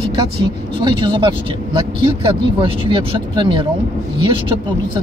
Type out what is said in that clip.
Specyfikacji, słuchajcie, zobaczcie, na kilka dni właściwie przed premierą jeszcze producent